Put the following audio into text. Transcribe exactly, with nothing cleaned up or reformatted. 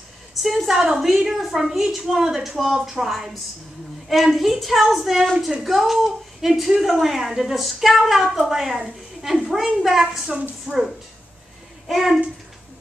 sends out a leader from each one of the twelve tribes. Mm-hmm. And he tells them to go into the land and to scout out the land and bring back some fruit. And